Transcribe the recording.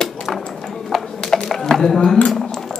Ijatani.